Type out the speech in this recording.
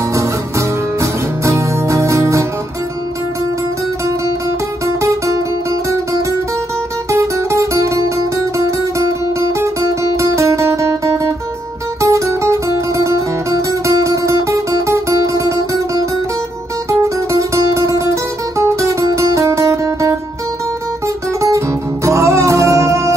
(no speech)